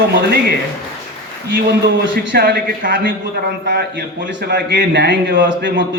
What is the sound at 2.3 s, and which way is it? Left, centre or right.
A man's voice, right.